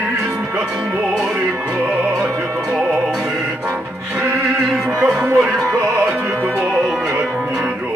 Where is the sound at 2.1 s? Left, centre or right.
Right.